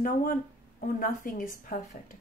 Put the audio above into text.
No one or nothing is perfect.